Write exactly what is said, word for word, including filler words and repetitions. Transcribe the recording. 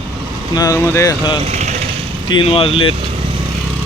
नर्मदे हर. तीन वाजलेत.